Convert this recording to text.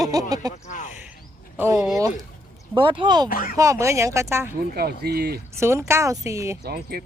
โอ้ เบอร์โทรพ่อเบอร์หยังก็จ้า 094 094 27